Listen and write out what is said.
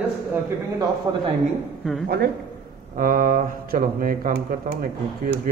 Just keeping it off for the timing. Alright, चलो मैं एक काम करता हूँ, मैं USB।